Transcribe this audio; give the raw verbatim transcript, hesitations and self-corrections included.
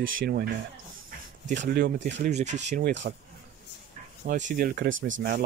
الشينوا هنا تيخليو ما تيخليوش داكشي الشينوي يدخل. هادشي ديال الكريسماس مع.